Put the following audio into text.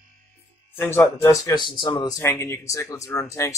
Things like the discus and some of the Tanganyikan cichlids are in tanks